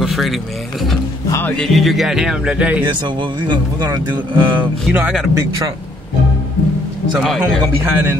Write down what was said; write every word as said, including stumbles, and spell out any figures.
Freddie, man. Oh, did you just got him today? Yeah, so what we gonna, we're gonna do, uh, you know, I got a big trunk. So my homie Oh, yeah. gonna be hiding.